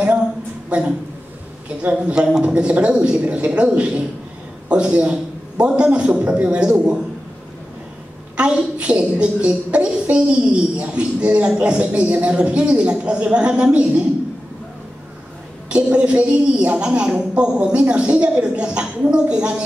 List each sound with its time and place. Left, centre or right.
0.7 s speech: right
2.0 s a woman's voice: centre
8.4 s a woman's voice: centre
15.7 s a woman's voice: centre